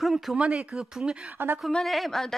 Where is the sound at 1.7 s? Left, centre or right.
Centre.